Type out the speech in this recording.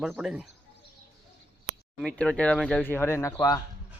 ખબર પડે ને મિત્રો. અત્યારે અમે જઈએ છીએ હરે નાખવા.